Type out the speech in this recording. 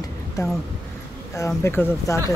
Now, because of that,